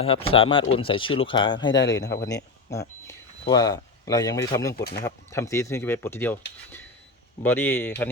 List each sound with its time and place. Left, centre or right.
0.0 s speech: left
1.7 s speech: left
2.2 s speech: centre
4.7 s speech: left
5.0 s speech: centre
7.4 s speech: centre